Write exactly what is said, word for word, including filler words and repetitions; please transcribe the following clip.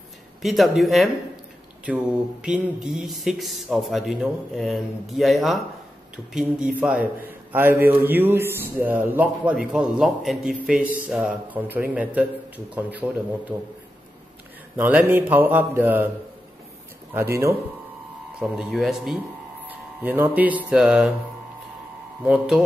P W M to pin D six of Arduino and D I R to pin D five. I will use the lock, what we call lock antiphase uh, controlling method to control the motor. Now let me power up the Arduino from the U S B. You notice the motor